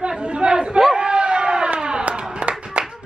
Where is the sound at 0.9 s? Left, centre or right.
Right.